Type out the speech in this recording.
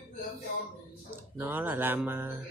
Nó là làm.